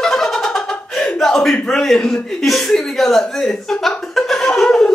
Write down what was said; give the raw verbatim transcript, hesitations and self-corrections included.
That would be brilliant. You see me go like this.